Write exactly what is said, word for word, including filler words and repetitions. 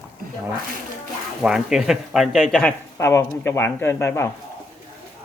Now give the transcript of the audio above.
เอาละ หวานเกินหวานใจใจป้าบอกมันจะหวานเกินไปเปล่า